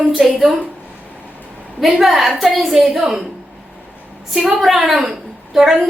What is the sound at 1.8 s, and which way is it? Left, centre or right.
A woman's voice, centre.